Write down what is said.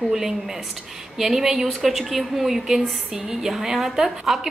Cooling mist, यानी मैं use कर चुकी हूँ, you can see यहाँ तक। आपके।